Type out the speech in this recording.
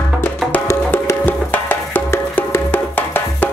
(no speech)